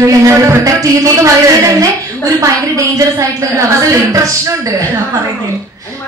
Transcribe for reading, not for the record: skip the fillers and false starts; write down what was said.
എല്ലാവരും പ്രൊട്ടക്ട് ചെയ്യുന്നു എന്ന് പറയുന്നത് തന്നെ ഒരു ഭയങ്കര ഡേഞ്ചറസ് ആയിട്ടുള്ള ഒരു അവസ്ഥയുണ്ട്. പ്രശ്നമുണ്ട് പറയുന്നത്.